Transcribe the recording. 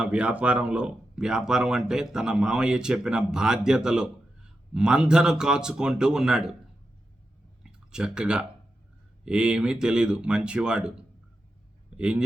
వ్యాపారంలో, వ్యాపారం అంటే తన మామయ్య చెప్పిన బాధ్యతలో మందను కాచుకుంటూ ఉన్నాడు. చక్కగా, ఏమీ తెలీదు, మంచివాడు. ఏం